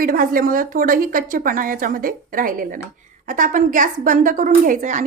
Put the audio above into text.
पीठ भाजल्यामुळे थोडंही कच्चेपणा याच्यामध्ये राहिलेलं नाही. आता आपण गॅस बंद करून घ्यायचं आहे आणि